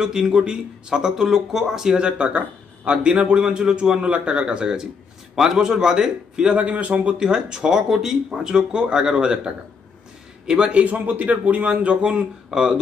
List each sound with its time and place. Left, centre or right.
0.0 s speech: centre
2.0 s speech: right
5.3 s speech: centre
6.5 s a man's voice: right
7.2 s a man's voice: right
12.4 s speech: centre